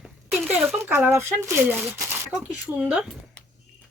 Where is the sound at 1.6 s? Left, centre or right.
Right.